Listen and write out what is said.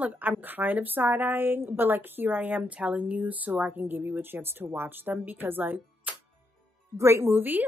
Like, I'm kind of side-eyeing, but like here I am telling you so I can give you a chance to watch them because like, great movie.